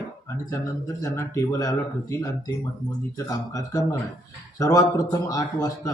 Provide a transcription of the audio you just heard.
आणि त्यानंतर त्यांना टेबल अलॉट होतील आणि ते मतमोजणीचं कामकाज करणार आहे. सर्वात प्रथम 8 वाजता.